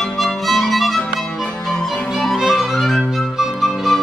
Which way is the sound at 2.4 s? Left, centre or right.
Centre.